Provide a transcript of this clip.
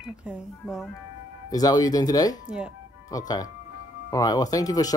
Okay, well. Is that what you're doing today? Yeah. Okay. All right. Well, thank you for showing.